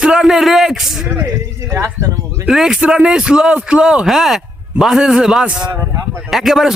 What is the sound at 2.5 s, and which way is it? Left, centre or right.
A man's voice, centre.